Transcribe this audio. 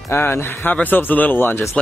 And have ourselves a little lunch. It's